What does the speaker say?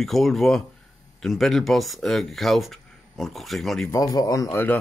Cold War den Battle Pass gekauft. Und guckt euch mal die Waffe an, Alter.